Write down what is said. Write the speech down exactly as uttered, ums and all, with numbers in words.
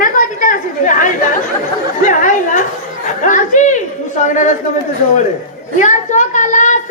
नको, तिथं असू दे. ते आहे ना, ते आहे ना. मावशी. तू सांगणारच ना, म्हणजे जवळ आहे. या चौक आला.